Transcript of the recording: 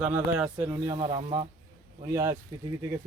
জানাজায় আসছেন, উনি আমার আম্মা, উনি আজ পৃথিবী থেকে।